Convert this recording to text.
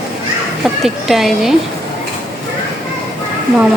প্রত্যেকটা এই যে।